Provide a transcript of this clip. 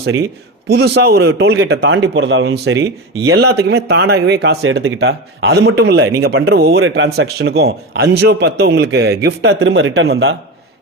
சரி, புதுசா ஒரு டோல்கேட்டை தாண்டி போறதாலும் சரி, எல்லாத்துக்குமே தானாகவே காசு எடுத்துக்கிட்டா, அது மட்டும் இல்ல, நீங்க பண்ற ஒவ்வொரு டிரான்சாக்ஷனுக்கும் 5ஓ 10ஓ உங்களுக்கு கிஃப்டா திரும்ப ரிட்டர்ன் வந்தா.